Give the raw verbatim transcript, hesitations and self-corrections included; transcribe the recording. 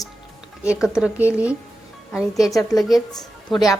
एकत्र केली आणि त्याच्यात लगेच थोडे.